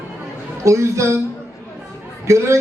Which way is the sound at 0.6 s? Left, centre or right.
Right.